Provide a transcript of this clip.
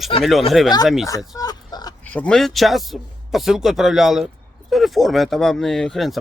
Мільйон гривень за місяць. Щоб ми час посилку відправляли. Це реформа, це вам не хрен.